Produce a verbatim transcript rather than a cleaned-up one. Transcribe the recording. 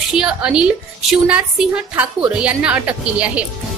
अनिल शिवनाथ सिंह ठाकूर यांना अटक केली आहे.